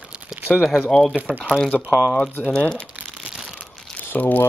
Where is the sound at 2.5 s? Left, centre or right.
Left.